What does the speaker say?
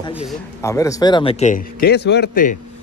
A ver, espérame, qué suerte.